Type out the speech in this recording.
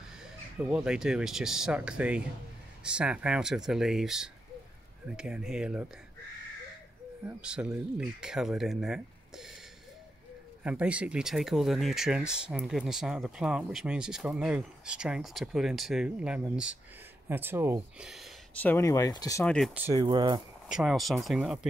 But what they do is just suck the sap out of the leaves. And again here, look, absolutely covered in that. And basically take all the nutrients and goodness out of the plant, which means it's got no strength to put into lemons at all. So anyway, I've decided to trial something that I've been